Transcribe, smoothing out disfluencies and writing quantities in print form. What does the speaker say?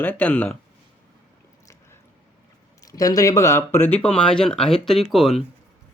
त्यांना. त्यानंतर हे बघा, प्रदीप महाजन आहेत तरी कोण?